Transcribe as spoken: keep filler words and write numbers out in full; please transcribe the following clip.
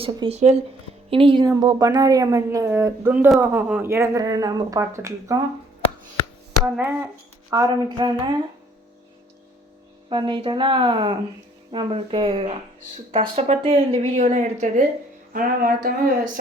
Official. இன்றைக்கி நம்ம பண்ணாரி அம்மன் துண்டம் இறங்குறத நம்ம பார்த்துட்ருக்கோம். பண்ண ஆரம்பிக்கிறாங்க. பண்ண இதெல்லாம் நம்மளுக்கு கஷ்டப்பட்டு இந்த வீடியோலாம் எடுத்தது. ஆனால் மறக்காமல்.